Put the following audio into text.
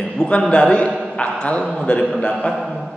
Bukan dari akalmu, dari pendapatmu.